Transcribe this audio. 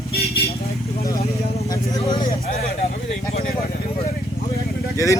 যেদিন।